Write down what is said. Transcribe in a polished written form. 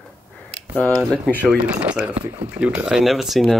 Let me show you the inside of the computer. I never seen a